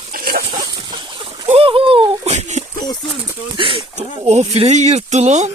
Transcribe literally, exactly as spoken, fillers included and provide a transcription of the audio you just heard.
Oho! Tosun, tosun. O fileyi yırttı lan.